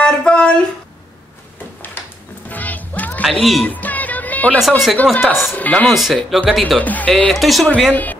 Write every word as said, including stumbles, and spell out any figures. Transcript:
Árbol. Ali. Hola Sauce, ¿cómo estás? La Monse, los gatitos. Eh, estoy súper bien.